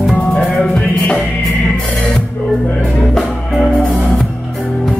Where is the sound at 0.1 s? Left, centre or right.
Left.